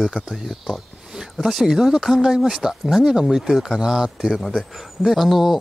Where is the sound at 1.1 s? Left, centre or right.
Centre.